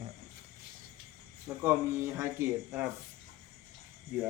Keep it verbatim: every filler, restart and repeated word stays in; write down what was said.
แล้วก็มีไฮเกรดนะครับ เหยื่อ